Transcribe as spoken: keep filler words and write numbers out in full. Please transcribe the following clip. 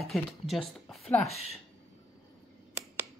I could just flash.